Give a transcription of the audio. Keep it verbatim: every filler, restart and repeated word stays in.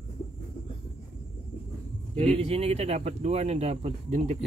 Jadi di sini kita dapat dua nih, dapat jentik.